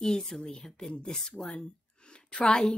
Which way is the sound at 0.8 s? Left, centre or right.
Centre.